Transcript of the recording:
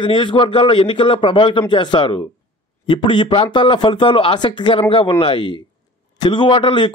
నియోజకవర్గాల్లో ఎన్నికల్లో ప్రభావితం చేస్తారు. ఇప్పుడు ఈ ప్రాంతాల్లో ఫలితాలు ఆసక్తికరంగా ఉన్నాయి. తెలుగు ఓటర్లు.